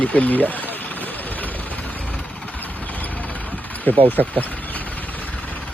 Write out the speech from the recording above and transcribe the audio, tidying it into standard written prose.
निकलली. हे पाहू शकता.